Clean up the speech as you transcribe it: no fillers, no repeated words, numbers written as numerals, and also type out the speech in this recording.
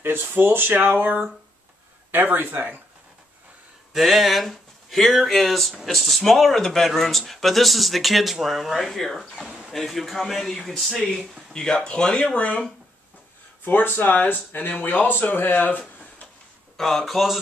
It's full shower, everything. Then here is, it's the smaller of the bedrooms, but this is the kids' room right here. And if you come in, you can see you got plenty of room for its size. And then we also have closet.